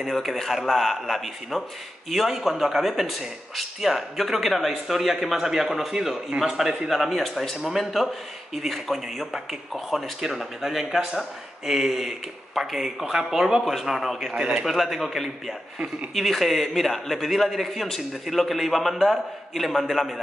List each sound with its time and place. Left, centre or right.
0.0 s speech: centre
14.3 s speech: centre
14.7 s speech: centre